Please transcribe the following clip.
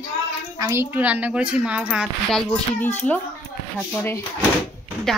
আমি একটু রান্না করেছি, মা ভাত ডাল বসিয়ে দিয়েছিল, তারপরে।